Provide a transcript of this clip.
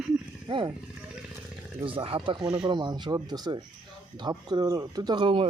হ্যাঁ, যাহা তাক মনে করো মাংস দিতেছে, ধপ করে তুই তো।